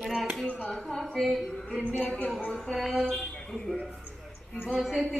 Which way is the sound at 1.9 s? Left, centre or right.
Left.